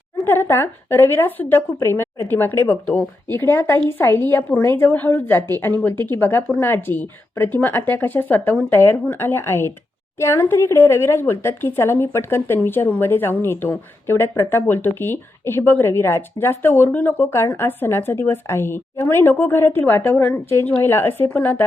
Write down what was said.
नंतर आता रविराज सुद्धा खूप प्रेमाने प्रतिमाकडे बघतो. इकडे आता ही सायली या पूर्णाईजवळ हळूच जाते आणि बोलते की बघा पूर्ण आजी, प्रतिमा आता कशा स्वतःहून तयार होऊन आल्या आहेत. त्यानंतर इकडे रविराज बोलतात की चला, मी पटकन तन्वीच्या रूममध्ये जाऊन येतो. तेवढ्यात प्रताप बोलतो की हे बघ रविराज, जास्त ओरडू नको, कारण आज सणाचा दिवस आहे, त्यामुळे नको घरातील वातावरण चेंज व्हायला. असे पण आता.